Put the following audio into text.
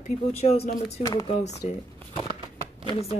People who chose number 2 were ghosted. What is the